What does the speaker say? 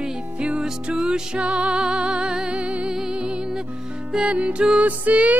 Refuse to shine, then to see.